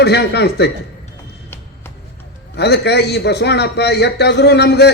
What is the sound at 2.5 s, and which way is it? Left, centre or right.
A man's voice, left.